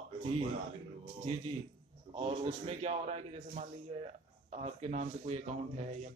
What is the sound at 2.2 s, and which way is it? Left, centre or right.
A man's voice, right.